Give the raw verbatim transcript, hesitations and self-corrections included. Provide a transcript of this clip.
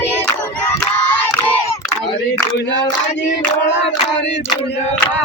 તારી ધૂન લાગી ભોળા, તારી ધૂન.